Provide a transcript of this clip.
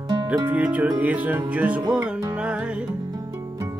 The future isn't just one night.